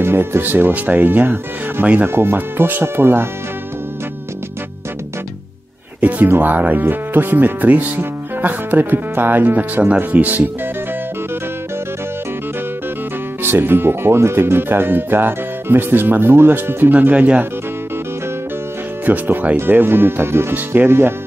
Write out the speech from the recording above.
Μέτρησε έως τα 9, μα είναι ακόμα τόσα πολλά. Εκείνο άραγε το έχει μετρήσει, αχ, πρέπει πάλι να ξαναρχίσει. Σε λίγο χώνεται γλυκά γλυκά μες της μανούλας του την αγκαλιά. Κι ως το χαϊδεύουνε τα δυο της χέρια,